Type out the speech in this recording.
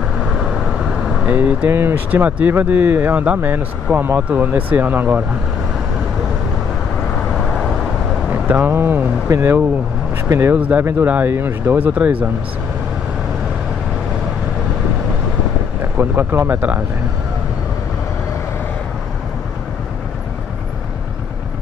E tem estimativa de andar menos com a moto nesse ano agora. Então os pneus devem durar aí uns 2 ou 3 anos, de acordo com a quilometragem.